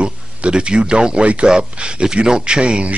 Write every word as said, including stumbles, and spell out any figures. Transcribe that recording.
that if you don't wake up, if you don't change